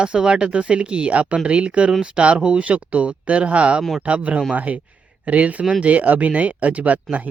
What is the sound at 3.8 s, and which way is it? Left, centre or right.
Speech, centre.